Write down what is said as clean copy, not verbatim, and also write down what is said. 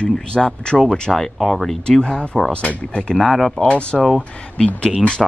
Jr. Zap Patrol, which I already do have, or else I'd be picking that up also. The GameStop